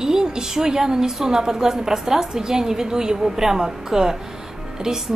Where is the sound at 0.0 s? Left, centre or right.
Right.